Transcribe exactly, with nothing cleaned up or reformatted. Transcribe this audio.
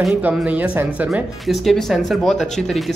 कहीं कम नहीं है सेंसर में, इसके भी सेंसर बहुत अच्छी तरीके।